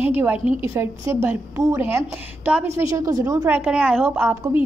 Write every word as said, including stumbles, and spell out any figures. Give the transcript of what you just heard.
हैं कि whitening effect से भरपूर हैं। तो आप इस फेशियल को ज़रूर ट्राई करें। I hope आपको भी।